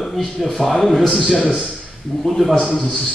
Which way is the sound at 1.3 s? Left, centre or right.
Centre.